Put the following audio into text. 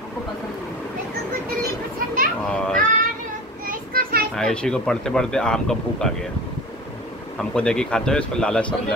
और आयुषी को पढ़ते पढ़ते आम का भूख आ गया। हमको देखी खाते हुए इसको लालच समझा।